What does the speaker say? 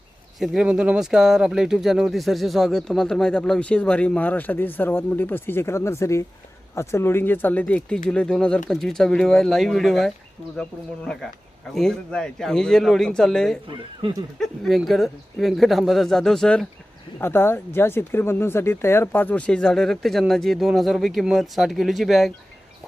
शेतकरी बंधू नमस्कार, आपल्या यूट्यूब चॅनलवरती सरसे स्वागत. तुम्हाला तर माहिती आहे, आपला विशेष भारी महाराष्ट्रातील सर्वात मोठी 35 एकरात नर्सरी. आजचं लोडिंग जे चाललं ते 31 जुलै 2025चा व्हिडिओ आहे, लाईव्ह व्हिडिओ आहे. तुळजापूर म्हणू नका, अगोदरच जायच्या. हे जे लोडिंग चाललंय, व्यंकट व्यंकट अंबादास जाधव सर. आता ज्या शेतकरी बंधूंसाठी तयार 5 वर्षाची झाडं रक्तचंदनाची, 2000 रुपये किंमत, 60 किलोची बॅग.